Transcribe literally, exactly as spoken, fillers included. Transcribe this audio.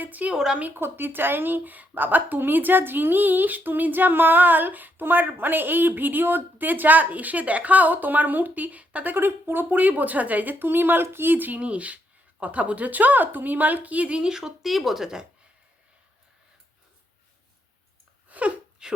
ওর আমি ক্ষতি চাইনি। বাবা, তুমি যা জিনিস, তুমি যা মাল, তোমার মানে এই ভিডিওতে যা এসে দেখাও তোমার মূর্তি, তাতে করে পুরোপুরি বোঝা যায় যে তুমি মাল কি জিনিস। কথা বুঝেছ? তুমি মাল কি জিনিস সত্যিই বোঝা যায়।